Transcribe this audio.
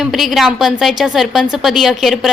पिंपरी ग्रामपंचायतच्या सरपंचपदी अखेर.